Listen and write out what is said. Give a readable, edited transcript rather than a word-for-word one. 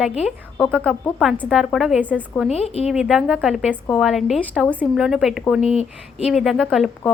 అలాగే ఒక కప్పు పంచదార కూడా వేసేసుకొని ఈ విధంగా కలిపేసుకోవాలండి. స్టవ్ సిమ్లోనే పెట్టుకొని ఈ విధంగా కలుపుకోవాలి.